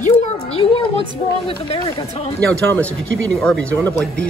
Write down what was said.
You are what's wrong with America, Tom. Now, Thomas, if you keep eating Arby's, you'll end up like these.